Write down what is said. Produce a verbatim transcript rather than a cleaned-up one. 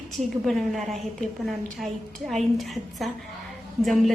चीक बनवणार आहे, ते पण आमच्या आई आईंच्या हातचा जमलं.